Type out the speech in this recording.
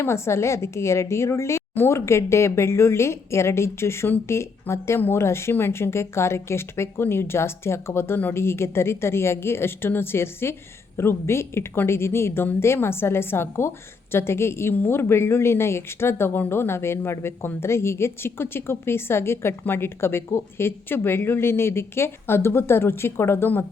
ಮಸಾಲೆ ಅದಕ್ಕೆ 2 ಈರುಳ್ಳಿ, 3 ಗೆಡ್ಡೆ ಬೆಳ್ಳುಳ್ಳಿ, 2 ಇಂಚು ಶುಂಠಿ ಮತ್ತು 3 ಹಸಿಮೆಣ್ಸಿನ್ಕಾಯಿ. ಖಾರಕ್ಕೆ ಎಷ್ಟು ಬೇಕು ನೀವು ಜಾಸ್ತಿ ಹಾಕ್ಕೋಬೋದು. ನೋಡಿ, ಹೀಗೆ ತರಿ ತರಿಯಾಗಿ ಅಷ್ಟನ್ನು ಸೇರಿಸಿ ರುಬ್ಬಿ ಇಟ್ಕೊಂಡಿದ್ದೀನಿ. ಇದೊಂದೇ ಮಸಾಲೆ ಸಾಕು. ಜೊತೆಗೆ ಈ 3 ಬೆಳ್ಳುಳ್ಳಿನ ಎಕ್ಸ್ಟ್ರಾ ತೊಗೊಂಡು ನಾವೇನು ಮಾಡಬೇಕು ಅಂದರೆ ಹೀಗೆ ಚಿಕ್ಕ ಚಿಕ್ಕ ಪೀಸಾಗಿ ಕಟ್ ಮಾಡಿ ಇಟ್ಕೋಬೇಕು. ಹೆಚ್ಚು ಬೆಳ್ಳುಳ್ಳಿನೇ ಇದಕ್ಕೆ ಅದ್ಭುತ ರುಚಿ ಕೊಡೋದು. ಮತ್ತು.